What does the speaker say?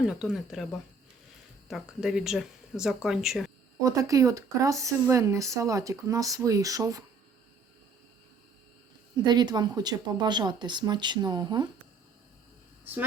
То не треба. Так, Давід же заканчує. Отакий от красивенний салатик у нас вийшов. Давід вам хоче побажати смачного.